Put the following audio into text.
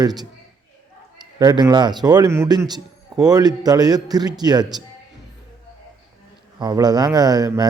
போயிடுச்சு. ரைட்டுங்களா? சோழி முடிஞ்சு, கோழி தலையை திருக்கியாச்சு. அவ்வளோதாங்க.